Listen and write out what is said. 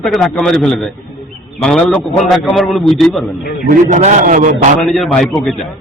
তাকে ধাক্কা মেরে ফেলে দেয়। বাংলার লোক কখন ধাক্কা মারবে উনি বুঝতেই পারবেন না। যারা বাংলা নিজের ভাইপোকে চায়।